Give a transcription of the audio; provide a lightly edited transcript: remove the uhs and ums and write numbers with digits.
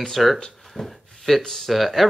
Insert fits